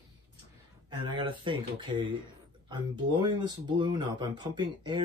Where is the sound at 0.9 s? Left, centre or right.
Centre.